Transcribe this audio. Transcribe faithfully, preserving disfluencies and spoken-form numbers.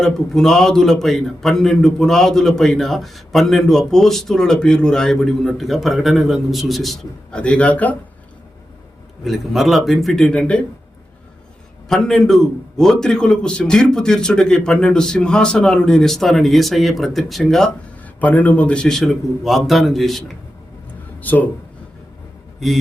పునాదులపైన, పన్నెండు పునాదులపైన పన్నెండు అపోస్తుల పేర్లు రాయబడి ఉన్నట్టుగా ప్రకటన గ్రంథం సూచిస్తుంది. అదేగాక వీళ్ళకి మరలా బెనిఫిట్ ఏంటంటే, పన్నెండు గోత్రికులకు సిం- తీర్పు తీర్చుటకి పన్నెండు సింహాసనాలు నేను ఇస్తానని యేసయ్యే ప్రత్యక్షంగా పన్నెండు మంది శిష్యులకు వాగ్దానం చేసినాడు. సో ఈ.